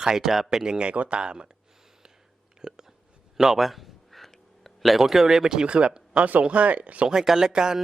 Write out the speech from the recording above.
ครจะเป็นยังไงก็ตามอะ นึกออกปะ หลายคนคิดว่าเล่นเป็นทีมคือแบบเอาส่งให้กันและกัน